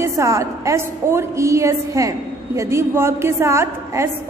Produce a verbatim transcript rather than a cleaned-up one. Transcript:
के साथ एस और ई एस है, यदि वर्ब के साथ एस।